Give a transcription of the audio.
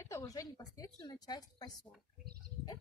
Это уже непосредственно часть поселка.